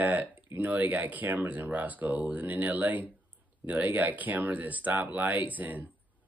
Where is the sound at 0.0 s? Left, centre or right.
Right.